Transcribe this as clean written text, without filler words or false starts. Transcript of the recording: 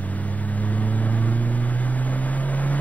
(no speech)